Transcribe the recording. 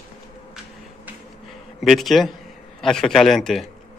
Betga Akfa Caliente.